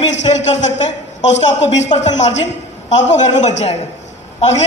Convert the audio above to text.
भी सेल कर सकते हैं और उसका आपको 20% मार्जिन आपको घर में बच जाएगा। अगले।